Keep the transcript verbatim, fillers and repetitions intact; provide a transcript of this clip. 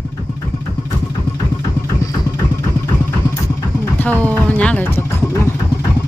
Thâu nhá lời cho không.